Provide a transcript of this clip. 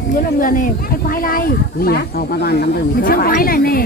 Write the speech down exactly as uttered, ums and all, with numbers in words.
Bữa là người này, ai quay lại. Mì, tàu ba bàn năm mình chưa quay lại này.